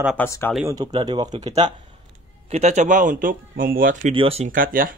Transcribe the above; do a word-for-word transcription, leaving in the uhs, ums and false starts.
Rapat sekali untuk dari waktu kita. Kita coba untuk membuat video singkat ya.